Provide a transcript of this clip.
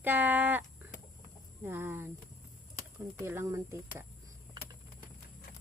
Yan. Kunti lang mantika.